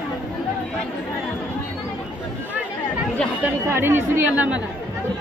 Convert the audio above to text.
तुझ्या हाताने साडी नेसून यायला मला.